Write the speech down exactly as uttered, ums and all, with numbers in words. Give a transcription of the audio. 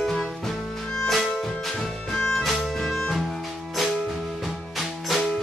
(no speech)